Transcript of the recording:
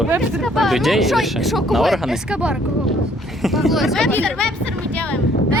Людей или що? На органи? Эскобар, кого? Вебстер, Вебстер мы делаем.